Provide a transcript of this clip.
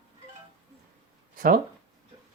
So.